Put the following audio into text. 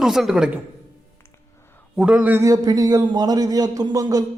Result கிடைக்கும். உடல் ரீதியாக பிணிகள், மன ரீதியாக துன்பங்கள்.